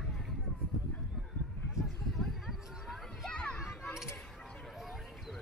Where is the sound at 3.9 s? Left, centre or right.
Centre.